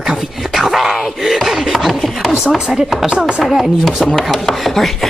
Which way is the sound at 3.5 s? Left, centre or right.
Centre.